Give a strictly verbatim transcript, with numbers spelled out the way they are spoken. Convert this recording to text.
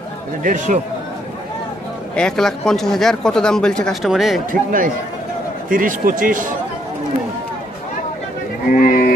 দেড়শো। এক লাখ পঞ্চাশ হাজার। কত দাম বলছে কাস্টমারে? ঠিক নাই, তিরিশ পঁচিশ।